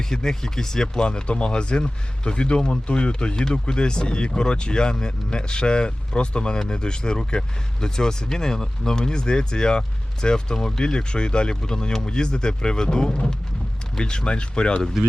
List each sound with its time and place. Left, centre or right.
0.0 s speech: centre
15.0 s speech: centre